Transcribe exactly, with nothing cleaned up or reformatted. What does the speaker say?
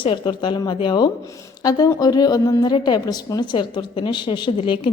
ചേർത്ത് കൊടുത്താലും മതിയാവും. അത് ഒരു ഒന്നൊന്നര ടേബിൾ സ്പൂൺ ചേർത്ത് കൊടുത്തതിന് ശേഷം ഇതിലേക്ക്